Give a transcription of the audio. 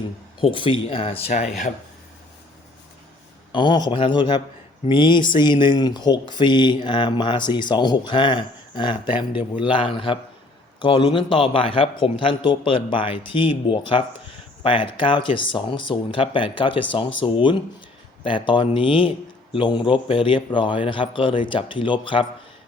64ใช่ครับ อ๋อ ขอประทานโทษครับ มี 4164มา 4265แต้มเดียวบนล่างนะครับ ก็ลุ้นกันต่อบ่ายครับ ผมทันตัวเปิดบ่ายที่บวกครับ 89720 ครับ 89720 แต่ตอนนี้ลงลบไปเรียบร้อยนะครับ ก็เลยจับที่ลบครับ